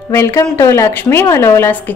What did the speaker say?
Welcome to Lakshmi Olola's kitchen.